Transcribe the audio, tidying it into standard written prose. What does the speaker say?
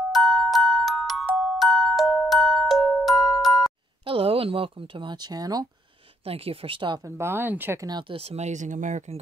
Hello and welcome to my channel. Thank you for stopping by and checking out this amazing American